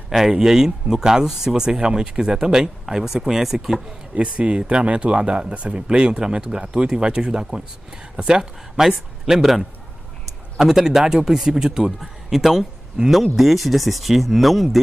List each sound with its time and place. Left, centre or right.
0.3 s speech: centre
4.1 s speech: right; by 13.1 s centre
13.4 s speech: centre